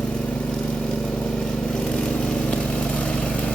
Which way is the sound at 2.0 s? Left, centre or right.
Centre.